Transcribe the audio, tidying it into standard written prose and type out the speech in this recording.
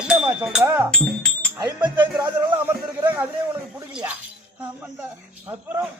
என்னம்மா சொல்ற? 55 ராஜர்கள் அமர்ந்திருக்கிறாங்க, அதுலயே உனக்கு பிடிக்கலையா? ஆமாண்டா. அப்புறம்?